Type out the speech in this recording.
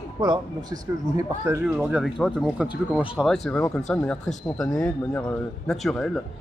Voilà, donc c'est ce que je voulais partager aujourd'hui avec toi, te montrer un petit peu comment je travaille. C'est vraiment comme ça, de manière très spontanée, de manière naturelle.